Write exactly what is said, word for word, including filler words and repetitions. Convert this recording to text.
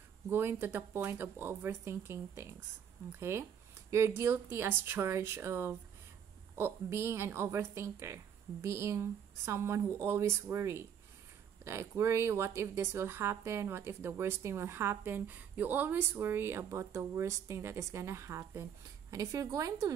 Going to the point of overthinking things. Okay? You're guilty as charged of being an overthinker, being someone who always worry. Like worry, what if this will happen? What if the worst thing will happen? You always worry about the worst thing that is gonna happen. And if you're going to